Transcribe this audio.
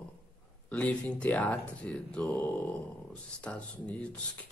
Living Theatre dos Estados Unidos, que